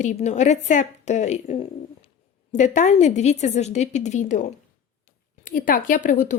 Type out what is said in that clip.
Рецепт детальний, дивіться завжди під відео. І так, я приготувала.